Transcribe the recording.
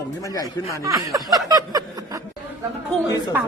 ผมที่มันใหญ่ขึ้นมานิดนึงอะ พุงป